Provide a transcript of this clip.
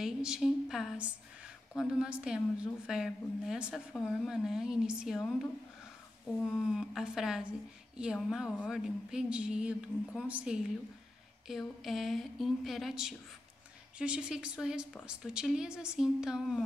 Deixe em paz. Quando nós temos o verbo nessa forma, né, iniciando a frase, e é uma ordem, um pedido, um conselho, é imperativo. Justifique sua resposta. Utiliza-se, então,